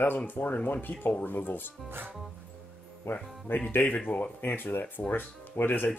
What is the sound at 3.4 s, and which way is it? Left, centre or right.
Speech, left.